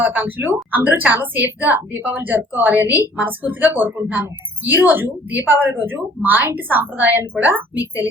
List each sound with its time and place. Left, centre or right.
0.0 s a woman's voice: right